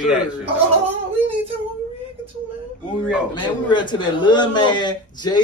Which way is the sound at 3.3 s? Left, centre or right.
Centre.